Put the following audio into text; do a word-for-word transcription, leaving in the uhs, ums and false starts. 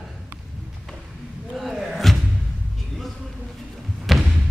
There.